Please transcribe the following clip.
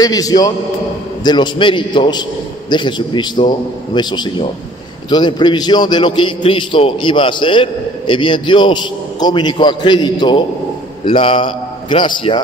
Previsión de los méritos de Jesucristo nuestro Señor. Entonces, en previsión de lo que Cristo iba a hacer, bien Dios comunicó a crédito la gracia.